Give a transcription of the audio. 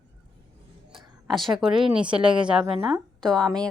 আশা করি নিচে লেগে যাবে না। তো আমি।